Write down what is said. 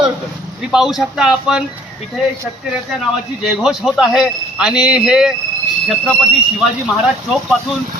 तरी पाहू शकता आपण, इथे शेतकऱ्याच्या नावाची जयघोष होत आहे आणि हे छत्रपती शिवाजी महाराज चौक पासून.